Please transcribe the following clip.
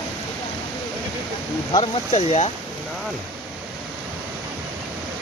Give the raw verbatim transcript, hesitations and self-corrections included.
उधर मत चल जा। ना ना।